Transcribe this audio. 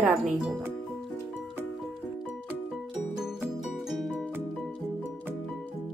खराब नहीं होगा।